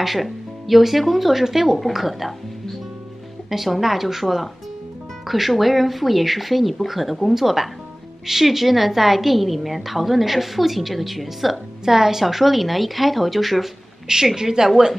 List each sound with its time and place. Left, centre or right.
0.0 s a woman's voice: centre
3.4 s a woman's voice: centre
14.0 s a woman's voice: centre